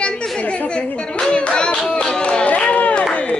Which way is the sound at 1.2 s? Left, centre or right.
Left.